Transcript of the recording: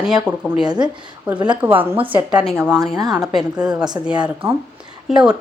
தனியாக கொடுக்க முடியாது. ஒரு விளக்கு வாங்கும்போது செட்டாக நீங்கள் வாங்கினீங்கன்னா அனுப்ப எனக்கு வசதியாக இருக்கும். இல்லை ஒரு.